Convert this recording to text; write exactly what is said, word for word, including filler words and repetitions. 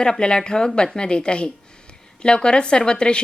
आपल्याला ठळक बातम्या देत आहे. लवकरच सर्वत्र.